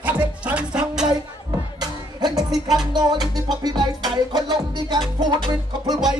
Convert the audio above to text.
Connection song like. And Mexican know live the poppy lifestyle. Colombian food with couple white.